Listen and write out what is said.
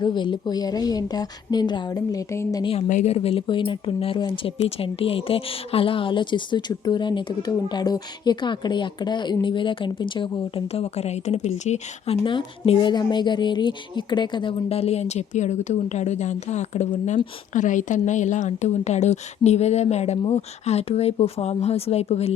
వెళ్ళిపోయారా ఏంటా, నేను రావడం లేట్ అయిందని అమ్మాయి గారు వెళ్ళిపోయినట్టున్నారు అని చెప్పి చంటి అయితే అలా ఆలోచిస్తూ చుట్టూరా నెతుకుతూ ఉంటాడు. ఇక అక్కడ ఎక్కడ నివేద కనిపించకపోవడంతో ఒక రైతును పిలిచి, అన్న నివేద అమ్మాయి గారు ఏరి, ఇక్కడే కదా ఉండాలి అని చెప్పి అడుగుతూ ఉంటాడు. దాంతో అక్కడ ఉన్న రైతన్న ఇలా అంటూ ఉంటాడు, నివేద మేడము అటువైపు ఫామ్ హౌస్ వైపు.